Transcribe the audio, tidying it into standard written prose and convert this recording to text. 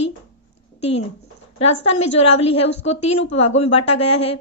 3। राजस्थान में जो अरावली है उसको 3 उपभागों में बांटा गया है।